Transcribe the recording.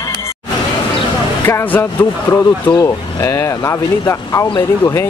Casa do Produtor, na Avenida Almerindo Reis.